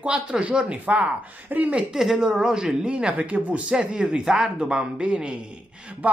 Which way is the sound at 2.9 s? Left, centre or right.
Right.